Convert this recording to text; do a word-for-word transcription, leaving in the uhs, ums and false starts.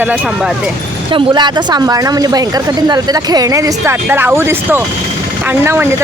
त्याला सांभाळते. शंभूला आता सांभाळणं म्हणजे भयंकर कठीण झालं. त्याला खेळणे दिसतात, त्याला आऊ दिसतो, आणणं म्हणजे.